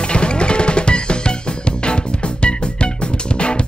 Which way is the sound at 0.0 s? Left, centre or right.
Left.